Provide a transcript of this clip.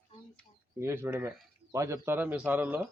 English మీడియమే. బాగా చెప్తారా మీ సారోళ్ళు?